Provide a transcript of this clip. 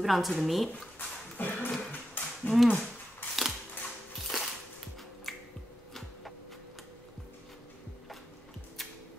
It onto the meat.